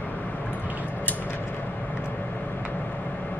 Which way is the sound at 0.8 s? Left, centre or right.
Left.